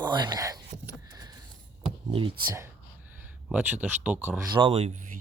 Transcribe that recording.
Ой, блядь. Дивіться. Бачите, шток ржавий.